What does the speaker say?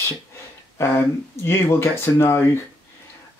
You will get to know.